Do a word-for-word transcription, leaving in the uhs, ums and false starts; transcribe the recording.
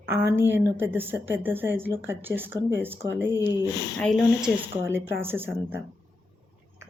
Onion పెద్ద పెద్ద సైజులో కట్ చేసుకొని వేసుకోవాలి. హైలోనే చేసుకోవాలి ప్రాసెస్ అంతా.